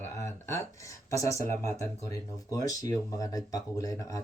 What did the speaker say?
At pasasalamatan ko rin of course yung mga nagpakulay ng